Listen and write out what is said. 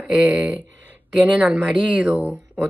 Tienen al marido o